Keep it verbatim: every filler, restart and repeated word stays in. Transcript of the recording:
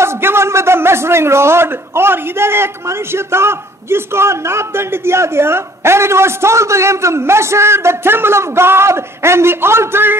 Was given with a measuring rod. और इधर एक मनुष्य था जिसको नापदंड दिया गया। And it was told to him to measure the temple of God and the altar.